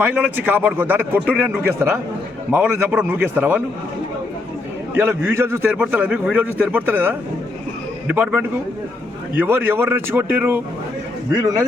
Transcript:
మహిళలు వచ్చి కాపాడుకో, దాన్ని కొట్టుని నూకేస్తారా? మా వాళ్ళని చంపడం నూకేస్తారా వాళ్ళు? ఇలా వీడియోలు చూస్తే ఏర్పడతలేదా మీకు? వీడియోలు చూస్తే ఏర్పడతలేదా డిపార్ట్మెంట్కు? ఎవరు ఎవరు రెచ్చగొట్టిర్రు? వీళ్ళు ఉన్నది.